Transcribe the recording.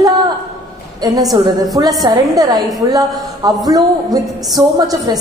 என்ன சொல்றது, ஃபுல்லா சரண்டர் ஆகி, ஃபுல்லா அவ்வளோ with so much of.